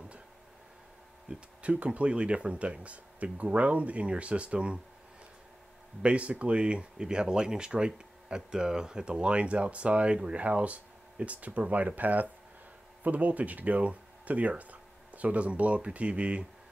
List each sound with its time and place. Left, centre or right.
1.3 s speech: right
6.0 s speech: right